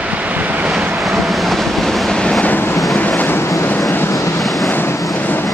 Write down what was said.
(no speech)